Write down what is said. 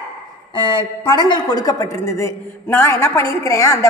படங்கள் கொடுக்கப்பட்டிருந்தது. நான் என்ன பண்ணியிருக்கிறேன், அந்த